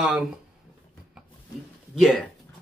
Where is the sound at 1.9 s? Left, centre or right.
Centre.